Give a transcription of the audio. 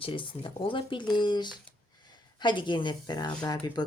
İçerisinde olabilir. Hadi gelin hep beraber bir bakalım.